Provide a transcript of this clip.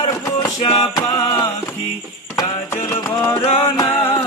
পোষা পাখি কাজল ভরনা।